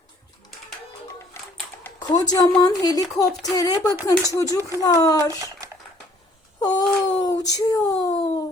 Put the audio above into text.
Kocaman helikoptere bakın çocuklar. Oo, uçuyor.